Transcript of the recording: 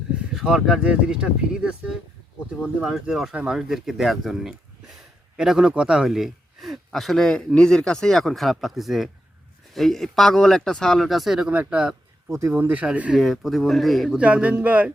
সরকার যে জিনিসটা ফ্রি দিচ্ছে প্রতিবন্ধী মানুষদের, অসহায় মানুষদেরকে দেওয়ার জন্যে, এটা কোনো কথা হইলে? আসলে নিজের কাছেই এখন খারাপ লাগতেছে। এই পাগল একটা ছাগলের কাছে এরকম একটা প্রতিবন্ধী প্রতিবন্ধী জানেন ভাই।